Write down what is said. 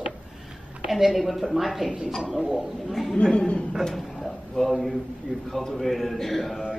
And then they would put my paintings on the wall, you know. Well, you've cultivated